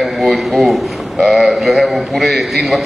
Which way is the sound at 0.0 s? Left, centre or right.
Centre.